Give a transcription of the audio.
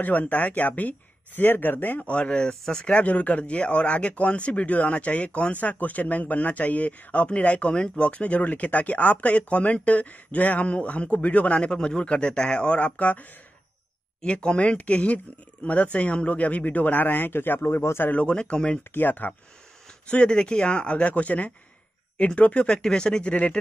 बनता है कि आप भी शेयर कर दें और सब्सक्राइब जरूर कर दीजिए। और आगे कौन सी वीडियो आना चाहिए, कौन सा क्वेश्चन बैंक बनना चाहिए, और अपनी राय कमेंट बॉक्स में जरूर लिखें, ताकि आपका एक कमेंट जो है हमको वीडियो बनाने पर मजबूर कर देता है। और आपका ये कमेंट के ही मदद से ही हम लोग अभी वीडियो बना रहे हैं, क्योंकि आप लोगों बहुत सारे लोगों ने कमेंट किया था। सो यदि देखिए यहाँ अगला क्वेश्चन है, entropy of activation is related।